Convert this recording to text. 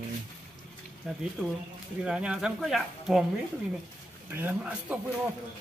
Nah gitu ceritanya, langsung kayak bom itu ini. Belum, astagfirullah.